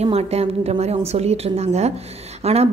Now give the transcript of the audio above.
மாட்டேன் அப்படின்ற மாதிரி அவங்க சொல்லிட்டு இருந்தாங்க. ஆனால்